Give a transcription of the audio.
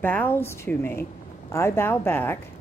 Bows to me. I bow back.